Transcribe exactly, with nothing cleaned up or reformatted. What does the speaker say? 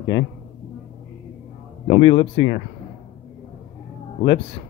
Okay? Don't be a lip singer. Lips.